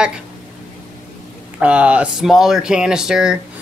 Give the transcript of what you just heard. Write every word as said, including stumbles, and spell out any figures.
Uh, a smaller canister.